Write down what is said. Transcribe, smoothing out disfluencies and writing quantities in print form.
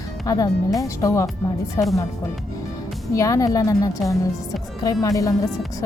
ಅದಾದಮೇಲೆ stove off ಮಾಡಿ serve ಮಾಡ್ಕೊಳ್ಳಿ. ಯಾರೆಲ್ಲ ನನ್ನ ಚಾನಲ್ ಸಬ್ಸ್ಕ್ರೈಬ್ ಮಾಡಿಲ್ಲ ಅಂದರೆ.